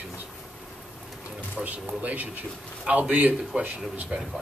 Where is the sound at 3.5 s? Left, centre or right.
Right.